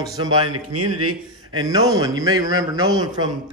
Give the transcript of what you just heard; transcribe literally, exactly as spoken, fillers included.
To somebody in the community. And Nolan, you may remember Nolan from